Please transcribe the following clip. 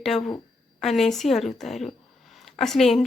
పెట్టావు అనేసి అడుగుతారు. అసలు ఏం